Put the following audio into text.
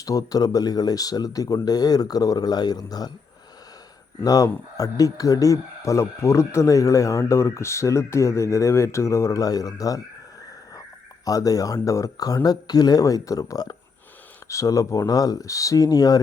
ஸ்தோத்திர பலிகளை செலுத்தி கொண்டே இருக்கிறவர்களாயிருந்தால், நாம் அடிக்கடி பல பொருத்தனைகளை ஆண்டவருக்கு செலுத்தி அதை நிறைவேற்றுகிறவர்களாயிருந்தால், அதை ஆண்டவர் கணக்கிலே வைத்திருப்பார். சொல்லப்போனால் சீனியார்.